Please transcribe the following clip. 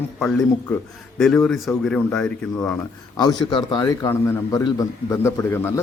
Pallimukku. Delivery സൗകര്യം ഉണ്ടായിരിക്കുന്നതാണ്. ആവശ്യക്കാർ താഴെ കാണുന്ന നമ്പറിൽ ബന്ധപ്പെടുക. നല്ല